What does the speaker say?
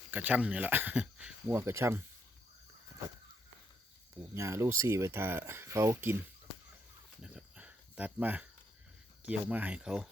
กระชังนี่แหละ งัวกระชัง นะครับ ปลูกหญ้าลูซี่ไว้ถ้าเขากิน นะครับ ตัดมา เกี่ยวมาให้เขา